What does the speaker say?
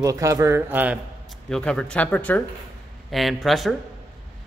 You'll cover temperature and pressure.